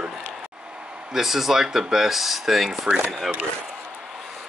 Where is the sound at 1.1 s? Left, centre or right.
Centre.